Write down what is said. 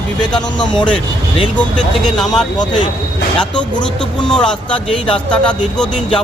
বিবেকানন্দ মোড়ের রেলগেটের থেকে নামার পথে এত গুরুত্বপূর্ণ রাস্তা, যেই রাস্তাটা দীর্ঘদিন।